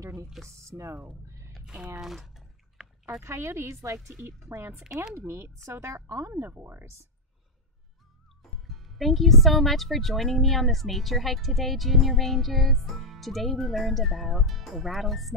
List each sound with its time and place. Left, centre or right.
0.6 s speech: right
2.0 s a sound: centre
3.2 s speech: right
6.4 s speech: right
8.4 s music: centre
9.4 s a woman's voice: centre